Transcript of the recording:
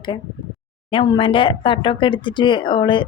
പിന്നെ ഉമ്മന്റെ തട്ടമൊക്കെ എടുത്തിട്ട് ഓള്.